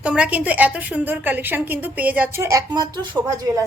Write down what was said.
তোমরা কিন্তু এত সুন্দর কালেকশন কিন্তু পেয়ে যাচ্ছ একমাত্র শোভা জুয়েলার্স।